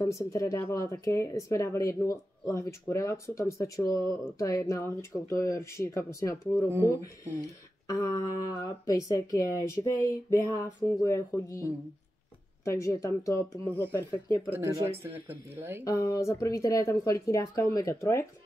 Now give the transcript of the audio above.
Tam jsem teda dávala taky, jsme dávali jednu lahvičku relaxu, tam stačilo ta jedna lahvička u toho Yorkshireka prostě na půl roku. A pejsek je živej, běhá, funguje, chodí. Takže tam to pomohlo perfektně, protože Relax je takhle bílej. Za prvý teda je tam kvalitní dávka omega 3.